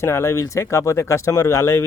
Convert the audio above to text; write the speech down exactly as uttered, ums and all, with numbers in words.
అలాయ్ వీల్సే. కాకపోతే కస్టమర్ అలాయ్.